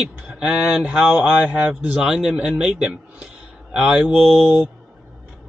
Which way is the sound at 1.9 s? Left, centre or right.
Centre.